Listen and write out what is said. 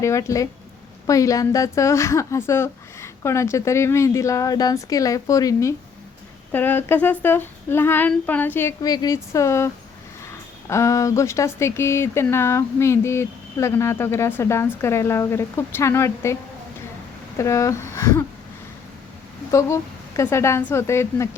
वाटले. पहिल्यांदाच असं कोणाच्या तरी मेहंदीला डान्स केला आहे पोरींनी. तर कसं असतं, लहानपणाची एक वेगळीच गोष्ट असते की त्यांना मेहंदीत, लग्नात वगैरे असं डान्स करायला वगैरे खूप छान वाटते. तर बघू कसा डान्स होतो आहे नक्की.